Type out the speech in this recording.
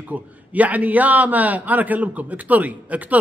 يعني ياما أنا أكلمكم اقطري.